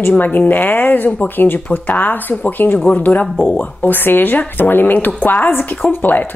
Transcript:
De magnésio, um pouquinho de potássio, um pouquinho de gordura boa. Ou seja, é um alimento quase que completo.